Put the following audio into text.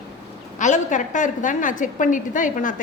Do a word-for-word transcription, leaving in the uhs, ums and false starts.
அளவு கரெக்டாக இருக்குதான்னு நான் செக் பண்ணிட்டு தான் இப்போ நான்.